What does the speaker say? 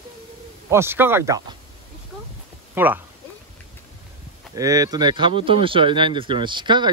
あ、鹿がいた。ほら。カブトムシはいないんですけどね、鹿が。